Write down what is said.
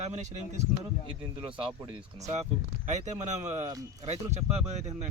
Combination ఏం తీసుకున్నారు? ఇది ఇందులో సాపు పొడి తీసుకున్నాం. సాపు. అయితే మనం రైతులకు చెప్పబోయేది ఏంటంటే.